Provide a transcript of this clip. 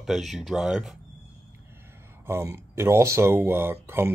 As you drive. It also comes